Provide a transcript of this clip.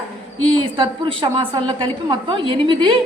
ఈ తత్పురుష సమాసంలో కలిపి మొత్తం 8.